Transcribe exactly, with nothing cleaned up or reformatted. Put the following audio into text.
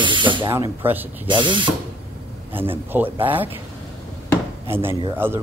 Go down and press it together, and then pull it back, and then your other